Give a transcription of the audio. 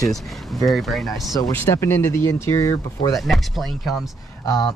Is very, very nice. So we're stepping into the interior before that next plane comes.